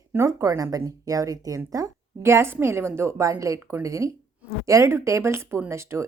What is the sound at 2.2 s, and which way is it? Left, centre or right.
Speech, right.